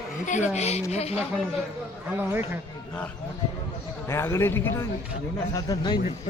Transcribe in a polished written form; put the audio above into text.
રૂપિયા અને નોટ નાખવાનો ખાલા રાખ્યા. હા, આગળ ટિકિટ હોય ને. જૂના સાધન નહીં.